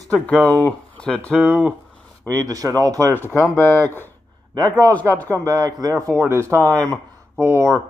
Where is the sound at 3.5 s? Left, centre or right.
Left.